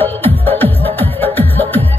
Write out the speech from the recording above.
(no speech)